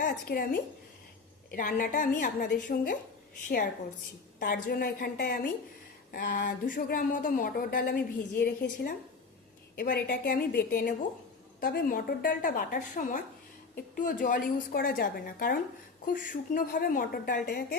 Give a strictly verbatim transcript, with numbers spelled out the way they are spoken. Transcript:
আজকের আমি রান্নাটা আমি আপনাদের সঙ্গে শেয়ার করছি। তার জন্য এখানটায় আমি দুশো গ্রাম মতো মটর ডাল আমি ভিজিয়ে রেখেছিলাম। এবার এটাকে আমি বেটে নেব। তবে মটর ডালটা বাটার সময় একটুও জল ইউজ করা যাবে না, কারণ খুব শুকনোভাবে মটর ডালটাকে।